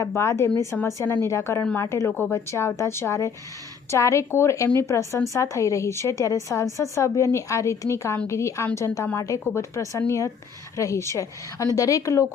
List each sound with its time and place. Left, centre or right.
0.0 s a woman's voice: left
0.7 s a woman's voice: centre
1.3 s a woman's voice: left